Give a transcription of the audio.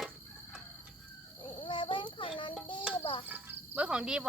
มาเบิ้งของน้องดีบ่ เบอร์ของดีบ่